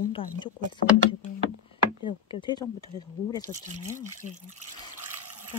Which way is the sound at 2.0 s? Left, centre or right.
Centre.